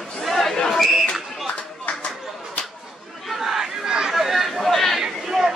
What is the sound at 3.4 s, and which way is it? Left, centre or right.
Crowd, centre.